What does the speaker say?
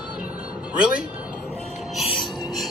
Really?